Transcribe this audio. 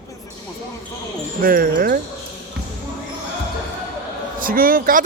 네. 지금.